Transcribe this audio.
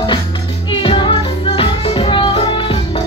You're so strong.